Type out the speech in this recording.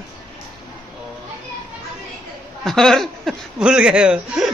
और भूल गए हो।